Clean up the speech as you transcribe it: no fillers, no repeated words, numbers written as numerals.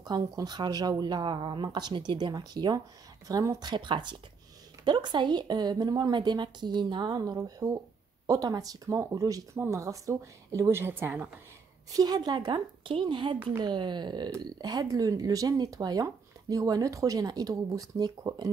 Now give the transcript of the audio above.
كان نكون خارجه ولا ما نقدش ندي démaquillant، vraiment très pratique. دروك ça y est، من مور ما démaquillينا نروحو automatiquement و logiquement نغسلو الوجه تاعنا. في هاد la gamme كاين هاد le gel nettoyant اللي هو Neutrogena Hydro Boost.